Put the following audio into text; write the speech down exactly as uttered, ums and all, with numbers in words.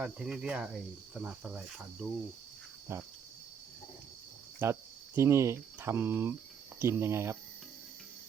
ที่นี่เรียกไอ้ตนาสไลผาดู ครับ แล้วที่นี่ทำกินยังไงครับ